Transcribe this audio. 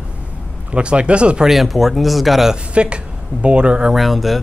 Looks like this is pretty important. This has got a thick border around it.